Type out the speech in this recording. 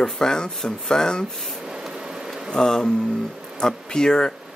Fence and fence appear.